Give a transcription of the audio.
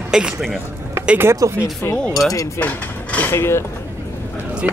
Ik heb toch niet verloren? Finn, ik geef je